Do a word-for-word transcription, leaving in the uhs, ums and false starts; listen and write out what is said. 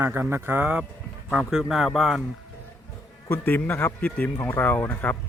กันนะครับ ความคืบหน้าบ้าน คุณติ๋มนะครับ พี่ติ๋มของเรานะครับ